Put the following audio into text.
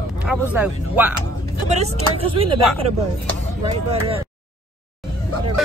I was like, wow. But it's scary because we in the back of the bus. Right by that.